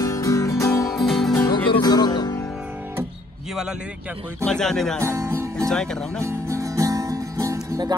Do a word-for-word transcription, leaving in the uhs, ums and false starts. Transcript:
रोक दो रोक दो रोक दो। ये वाला ले क्या कोई मजा आने जा रहा है, एंजॉय कर रहा हूँ ना।